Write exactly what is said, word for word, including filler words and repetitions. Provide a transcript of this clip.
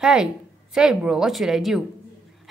Hey, say bro, what should I do?